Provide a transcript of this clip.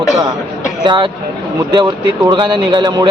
होता, त्या मुद्द्यावरती तोडगा न निघाल्यामुळे.